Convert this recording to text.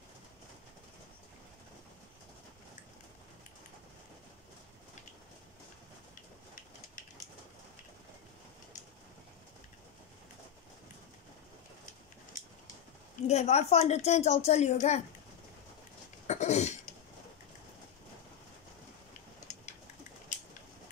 Okay, if I find a tent, I'll tell you, okay?